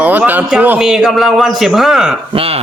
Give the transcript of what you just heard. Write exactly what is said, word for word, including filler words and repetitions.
อ๋อ วัน อาจารย์ปู จะมีกำลังวันสิบห้า อ่า